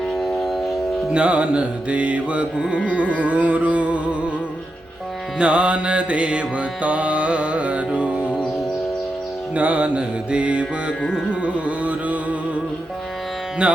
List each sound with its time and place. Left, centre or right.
0.2 s train: centre
1.1 s music: right
3.0 s music: right
5.4 s music: right
9.6 s music: right
11.3 s carnatic music: right
13.6 s music: right